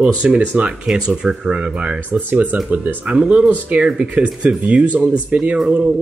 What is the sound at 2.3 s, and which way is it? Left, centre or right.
Speech, right.